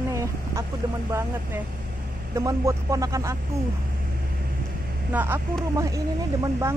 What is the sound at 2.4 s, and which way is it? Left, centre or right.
Speech, centre.